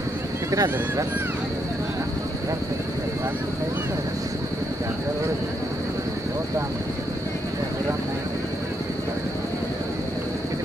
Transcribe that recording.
कितना देर घर? घर से बहुत दाम है।